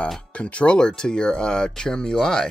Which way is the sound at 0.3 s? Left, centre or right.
Left.